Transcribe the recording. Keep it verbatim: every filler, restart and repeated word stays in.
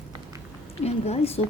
Ayan guys, so